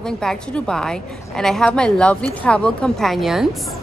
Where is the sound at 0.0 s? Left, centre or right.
Centre.